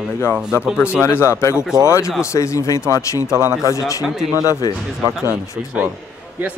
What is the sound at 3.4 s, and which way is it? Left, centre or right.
Speech, right.